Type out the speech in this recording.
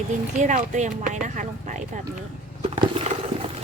ดินที่เราเตรียมไว้นะคะ ลงไปแบบนี้